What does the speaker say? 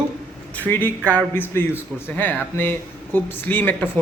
3D curve display use করছে। হ্যাঁ, আপনি খুব স্লিম একটা ফোন।